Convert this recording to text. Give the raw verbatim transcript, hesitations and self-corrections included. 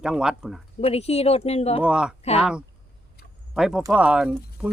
จังหวัดพุ่นน่ะ บ่ได้ขี่รถแม่นบ่ บ่ ค่ะ ย่างไปพ่อพ่อผู้